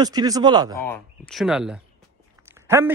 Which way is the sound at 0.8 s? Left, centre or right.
Centre.